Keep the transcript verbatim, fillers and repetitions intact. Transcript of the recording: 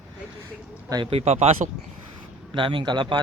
Tayo po'y papasok. Daming kalapati.